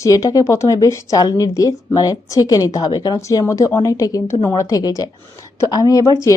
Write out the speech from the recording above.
চিড়েটাকে প্রথমে বেশ চালনি দিয়ে মানে ছেঁকে নিতে হবে, কারণ চিড়ের মধ্যে অনেকটা কিন্তু নোংরা থেকে যায়। তো আমি এবার চিড়ে।